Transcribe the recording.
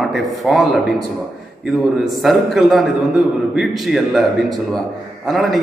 Not a fall அப்படின்னு சொல்லுவாங்க. இது ஒரு சறுக்கல் தான், இது வந்து ஒரு வீழ்ச்சி அல்ல அப்படின்னு சொல்லுவாங்க. அதனால் நீங்கள்